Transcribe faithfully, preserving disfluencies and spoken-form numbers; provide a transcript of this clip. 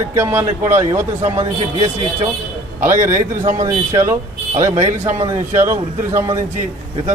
కార్యక్రమాన్ని కూడా యువతకు సంబంధించి డిఎస్సి ఇచ్చాం. అలాగే రైతులకు సంబంధించిన విషయాలు, అలాగే మహిళలకు సంబంధించిన విషయాలు, వృద్ధులకు సంబంధించి.